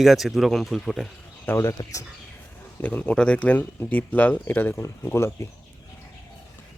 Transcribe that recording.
গাছে দুরকম ফুল ফোটে, তাও দেখাচ্ছি। দেখুন, ওটা দেখলেন ডিপ লাল, এটা দেখুন গোলাপি।